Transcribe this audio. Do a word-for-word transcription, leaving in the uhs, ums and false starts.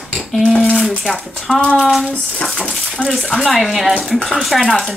And we've got the tongs. I'm just, I'm not even gonna, I'm gonna try not to